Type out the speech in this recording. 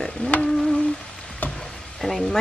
Now, and I might